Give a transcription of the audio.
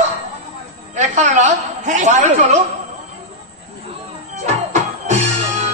এখানে না, বাইরে চলো।